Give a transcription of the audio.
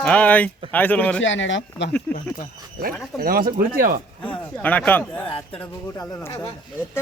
Hi hi சொல்லுங்க. வணக்கம்.